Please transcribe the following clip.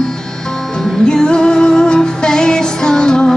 You face the Lord.